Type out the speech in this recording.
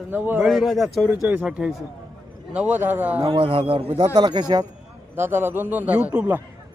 90. बळीराजा 4488. 90,000. 90,000 रुपये. दाताला कसे आहात? दादाला दोन दोन दादा. युट्यूबला.